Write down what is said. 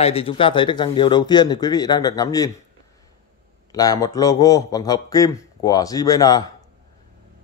Này thì chúng ta thấy được rằng điều đầu tiên thì quý vị đang được ngắm nhìn là một logo bằng hợp kim của JBL.